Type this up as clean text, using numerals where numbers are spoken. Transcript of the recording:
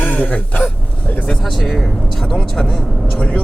일리가 있다. 근데 사실 자동차는 전류.